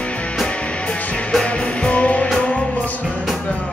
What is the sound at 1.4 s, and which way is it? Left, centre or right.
Music, left.